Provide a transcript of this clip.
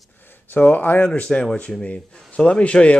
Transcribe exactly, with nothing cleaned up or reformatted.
So I understand what you mean. So let me show you.